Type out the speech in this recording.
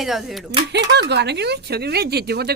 ଯାଉଛି ଏଠୁ। ଭଗବାନ, କି ମିଛ, କି ବେଜିତି ମତେ।